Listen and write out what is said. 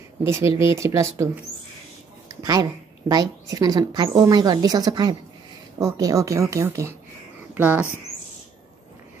This will be 3 plus 2 5 by 6 minus 1 5. Oh my god, this also 5. Okay, plus.